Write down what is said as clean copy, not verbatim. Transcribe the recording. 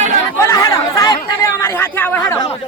બોલો હેડો સાહેબ, તમે અમારી હાથે આવો હેડો.